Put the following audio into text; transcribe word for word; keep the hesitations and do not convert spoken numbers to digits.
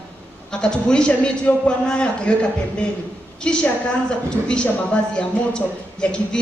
Akatuvulisha mili tuliyokuwa nayo akaiweka pembeni, kisha akaanza kutuvisha mavazi ya moto ya kivi.